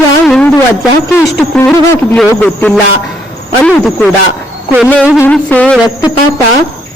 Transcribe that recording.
ಇಂದು ಅದ್ಯಾಕೆ ಇಷ್ಟು ಕ್ರೂರವಾಗಿದೆಯೋ ಗೊತ್ತಿಲ್ಲ ಅನ್ನೋದು ಕೂಡ. ಕೊಲೆ, ಹಿಂಸೆ, ರಕ್ತಪಾತ.